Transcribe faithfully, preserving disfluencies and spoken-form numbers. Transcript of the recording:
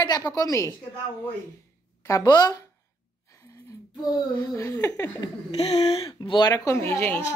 Guardar pra comer. Acho que dá oi. Acabou? Bora comer, gente.